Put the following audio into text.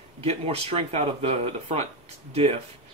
Get more strength out of the front diff.